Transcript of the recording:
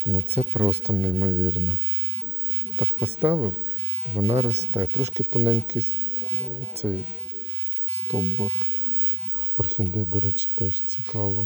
Ну це просто неймовірно. Так поставив, вона росте. Трошки тоненький цей стовбур. Орхідей, до речі, теж цікаво.